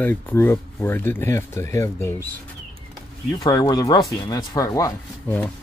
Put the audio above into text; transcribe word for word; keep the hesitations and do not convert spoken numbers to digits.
I grew up where I didn't have to have those. You probably were the ruffian. That's probably why. Well,